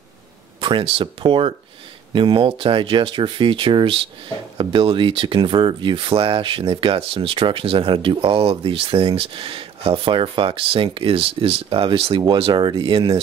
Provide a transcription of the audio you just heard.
Print support, new multi-gesture features, ability to convert view flash, and they've got some instructions on how to do all of these things. Firefox Sync is obviously was already in this.